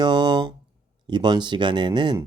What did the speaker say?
이번 시간에는